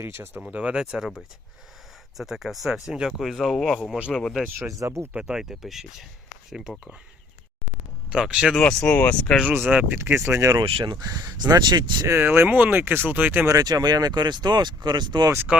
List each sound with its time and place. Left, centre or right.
0.0 s speech: right
0.5 s speech: centre
4.8 s speech: right
5.1 s speech: centre
8.1 s speech: centre
8.5 s speech: centre
9.5 s speech: right
10.2 s speech: right
10.6 s speech: right
12.0 s speech: right
13.5 s speech: right
15.5 s speech: centre